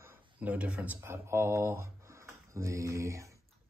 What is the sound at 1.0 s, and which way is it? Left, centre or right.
Speech, right.